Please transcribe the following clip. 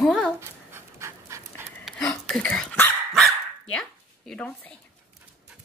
Well. Good girl. Yeah, you don't say.